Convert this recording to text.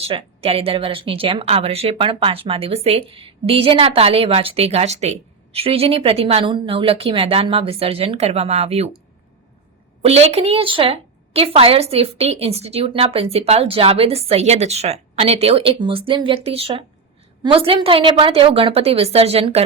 છે. ત્યારે દર વર્ષની જેમ આ વર્ષે પણ પાંચમા દિવસે ડીજેના તાલે વાજતે ગાજતે શ્રીજીની પ્રતિમાનું નવલખી મેદાનમાં વિસર્જન કરવામાં આવ્યું. ઉલ્લેખનીય છે કે fire safety ઇન્સ્ટિટ્યૂટના principal Javed Syed છે અને તેઓ એક મુસ્લિમ વ્યક્તિ છે. મુસ્લિમ થઈને પણ તેઓ ગણપતિ વિસર્જન.